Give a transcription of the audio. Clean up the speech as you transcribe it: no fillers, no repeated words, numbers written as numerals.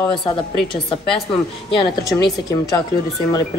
Ove sada priče sa pesmom, ja ne trčim ni sa kim, čak ljudi su imali